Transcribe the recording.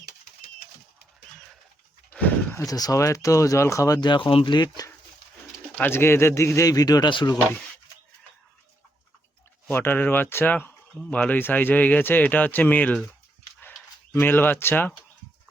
আচ্ছা, সবাই তো জল খাবার দেওয়া কমপ্লিট। আজকে এদের দিক দিয়েই ভিডিওটা শুরু করি। ওয়াটারের বাচ্চা ভালোই সাইজ হয়ে গেছে। এটা হচ্ছে মেল বাচ্চা।